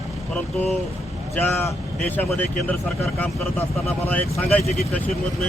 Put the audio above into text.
परंतु ज्या देशामध्ये केंद्र सरकार काम करत असताना मला एक सांगायचे की काश्मीरमध्ये.